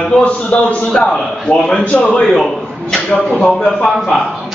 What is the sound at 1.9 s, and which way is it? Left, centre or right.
Speech, left.